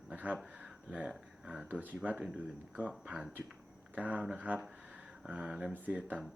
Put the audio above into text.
นะครับ และตัวชี้วัดอื่นๆ ก็ผ่านจุด 9 นะครับ แรมเซียต่ำ